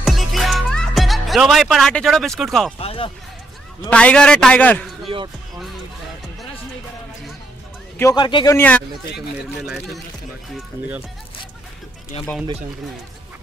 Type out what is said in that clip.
लो भाई पराठे चढ़ो, बिस्कुट खाओ। टाइगर है टाइगर। क्यों करके क्यों नहीं आया? तो मेरे लिए लाए थे, बाकी निकल। यहाँ बाउंडेशन नहीं है।